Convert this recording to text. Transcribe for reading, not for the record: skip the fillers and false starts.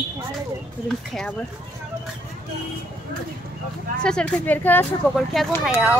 रोंखायाबो। सोर सोर फैफेरखो सरपकलखिया गुहायाव?